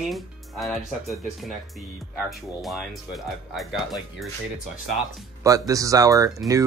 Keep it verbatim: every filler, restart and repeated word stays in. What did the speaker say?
And I just have to disconnect the actual lines, but I, I got like irritated, so I stopped. But this is our new